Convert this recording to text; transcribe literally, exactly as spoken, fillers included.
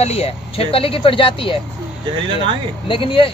है, छिपकली की प्रजाति है, जहरीला ना है, लेकिन ये।